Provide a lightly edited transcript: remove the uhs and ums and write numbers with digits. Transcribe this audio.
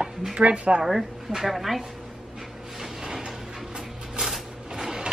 Bread flour. I'll grab a knife.